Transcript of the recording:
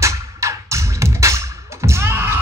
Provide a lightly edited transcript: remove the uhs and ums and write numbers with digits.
(no speech)